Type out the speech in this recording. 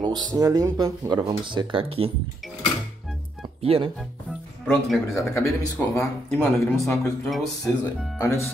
Loucinha limpa. Agora vamos secar aqui a pia, né? Pronto, né, gurizada? Acabei de me escovar. E, mano, eu queria mostrar uma coisa pra vocês, velho. Olha só.